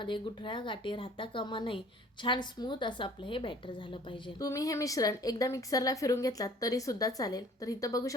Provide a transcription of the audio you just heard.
गुठळ्या गाठी राहता कामा नाही, छान स्मूथ असं आपलं हे बॅटर झालं पाहिजे. तुम्ही हे मिश्रण एकदा मिक्सरला फिरून घेतलात तरी सुद्धा चालेल. तर इथं बघू.